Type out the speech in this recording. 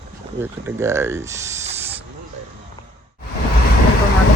വെക്കട്ടെ ഗൈസ്.